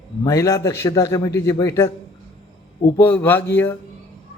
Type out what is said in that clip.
महिला दक्षता कमिटीची बैठक उपविभागीय.